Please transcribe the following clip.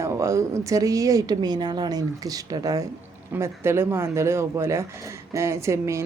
ചെറിയ ഐറ്റം മീനുകളാണ് എനിക്കിഷ്ടം. മെത്തൾ, മാന്തൾ, അതുപോലെ ചെമ്മീൻ.